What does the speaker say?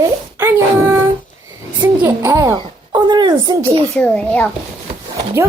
안녕, 승지예요. 오늘은 승지 지수예요.